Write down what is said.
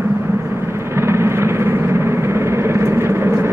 (no speech)